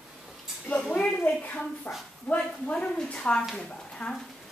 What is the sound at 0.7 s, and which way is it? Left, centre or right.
Speech, left.